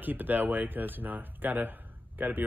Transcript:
Keep it that way because, you know, gotta be.